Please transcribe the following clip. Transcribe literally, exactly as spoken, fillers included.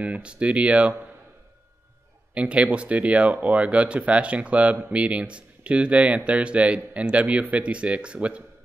Studio in Cable Studio or go to Fashion Club meetings Tuesday and Thursday in W fifty-six with.